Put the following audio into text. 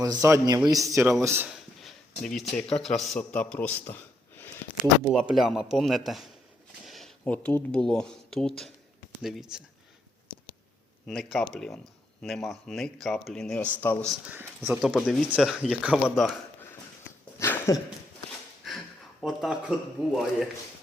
Заднє вистиралось. Дивіться, яка красота просто. Тут була пляма, помните? Отут було, тут. Дивіться. Ні каплі он. Нема, ні каплі не осталось. Зато подивіться, яка вода. Отак от буває.